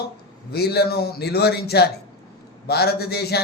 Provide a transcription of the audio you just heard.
వీళ్ళను నిలువరించాలి. భారతదేశాన్ని.